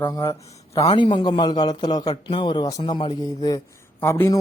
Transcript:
ராணி மங்கம்மாள் காலத்தில் கட்டின ஒரு வசந்த மாளிகை இது அப்படின்னு.